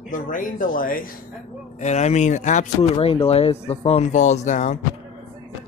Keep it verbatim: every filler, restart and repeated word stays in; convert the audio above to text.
The rain delay, and I mean absolute rain delay as the phone falls down.